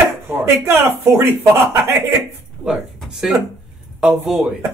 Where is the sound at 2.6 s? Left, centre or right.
Centre.